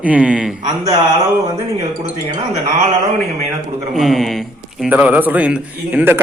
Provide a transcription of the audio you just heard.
அந்த அளவு வந்து நீங்க கொடுத்தீங்கன்னா அந்த 4 அளவு நீங்க மெயினா கொடுக்குற மாதிரி. இந்த அளவு தான் சொல்றேன். இந்த.